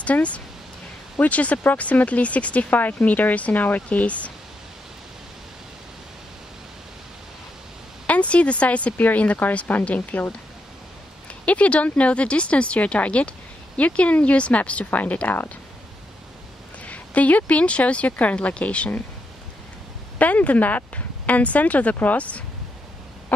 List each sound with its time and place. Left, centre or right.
0.0 s speech: left
3.9 s speech: left
8.1 s speech: left
11.4 s speech: left
14.9 s speech: left
16.8 s speech: left
20.2 s speech: left